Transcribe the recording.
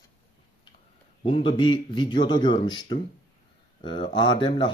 Bunu da bir videoda görmüştüm. Adem'le